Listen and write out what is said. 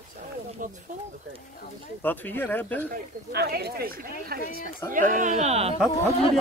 Wat we hier hebben. Hadden jullie